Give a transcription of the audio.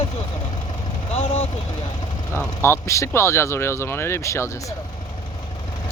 O zaman. Daha rahat olur yani. Tamam. 60'lık mı alacağız oraya o zaman? Öyle bir şey alacağız. Bilmiyorum.